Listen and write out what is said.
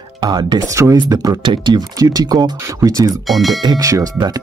Destroys the protective cuticle, which is on the eggshells that